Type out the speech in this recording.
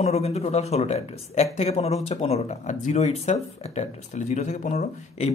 15 কিন্তু total 16টা address. 1 থেকে 15 হচ্ছে 15টা, আর 0 ইটসেলফ একটা অ্যাড্রেস। তাহলে 0 থেকে 15 এই।